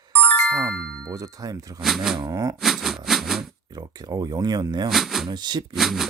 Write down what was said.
3 모조 타임 들어갔네요. 자, 저는 이렇게 0이었네요. 저는 11입니다.